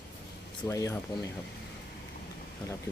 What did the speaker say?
สวยอยู่ครับผมนี่ครับ สำหรับคลิป